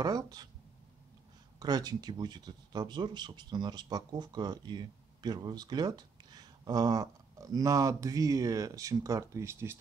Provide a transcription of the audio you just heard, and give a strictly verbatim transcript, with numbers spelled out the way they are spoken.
Кратенький будет этот обзор, собственно, распаковка и первый взгляд. На две сим-карты, естественно.